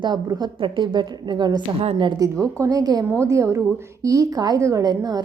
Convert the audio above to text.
ಬೃಹತ್ ಪ್ರತಿಭಟನೆಗಳು ಸಹ ನಡೆದಿದ್ವು. ಕೊನೆಗೆ ಮೋದಿಯವರು ಈ ಕಾಯ್ದೆಗಳನ್ನು.